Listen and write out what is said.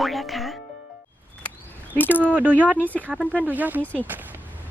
นะคะ ดูยอดนี้สิคะเพื่อนๆดูยอดนี้สิ